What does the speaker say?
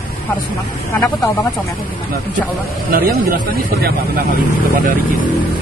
Harus menang. Karena aku tahu banget suami aku gimana. Insya Allah. Naria menjelaskannya seperti apa tentang hal ini kepada Ricky?